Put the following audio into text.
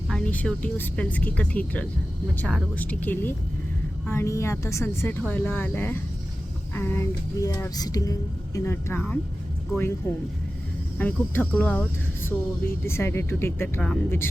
आणि शेवटी उस्पेन्स्की कथीड्रल. मग चार गोष्टी केली आणि आता सनसेट व्हायला आला आहे and we are sitting in a tram going home. आम्ही खूप थकलो आहोत, so we decided to take the tram which.